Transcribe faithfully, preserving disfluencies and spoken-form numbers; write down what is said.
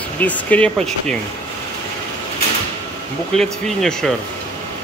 Без скрепочки. Буклет финишер.